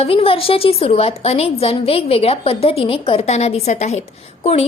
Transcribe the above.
नवीन वर्षाची सुरुवात अनेक जण वेगवेगळ्या पद्धतीने करताना दिसत आहेत. कोणी